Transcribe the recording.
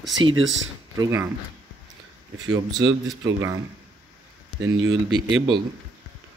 See this program. If you observe this program, then you will be able